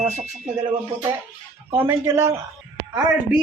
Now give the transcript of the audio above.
Suksok na dalawang puti. Comment nyo lang RB.